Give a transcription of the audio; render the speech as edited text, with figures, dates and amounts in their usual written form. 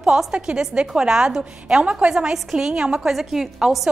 Proposta aqui desse decorado é uma coisa mais clean, é uma coisa que ao seu